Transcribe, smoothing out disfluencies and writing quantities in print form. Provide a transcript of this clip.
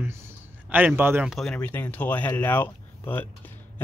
I didn't bother unplugging everything until I had it out, but.